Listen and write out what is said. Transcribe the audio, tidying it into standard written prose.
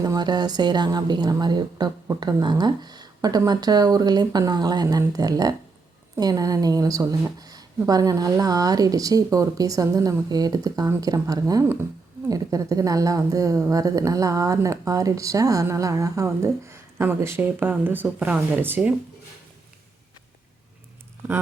இந்த மாதிரி செய்கிறாங்க அப்படிங்கிற மாதிரி கூட போட்டிருந்தாங்க. பட் மற்ற ஊர்கள்லையும் பண்ணாங்களா என்னென்னு தெரில. என்னென்னு நீங்களும் சொல்லுங்கள். இப்போ பாருங்கள், நல்லா ஆறிடுச்சு. இப்போ ஒரு பீஸ் வந்து நமக்கு எடுத்து காமிக்கிறேன் பாருங்கள். எடுக்கிறதுக்கு நல்லா வந்து வருது. நல்லா ஆறிடுச்சா, அதனால் அழகாக வந்து நமக்கு ஷேப்பாக வந்து சூப்பராக வந்துருச்சு.